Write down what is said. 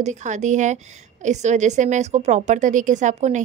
दिखा दी है, इस वजह से मैं इसको प्रॉपर तरीके से आपको नहीं।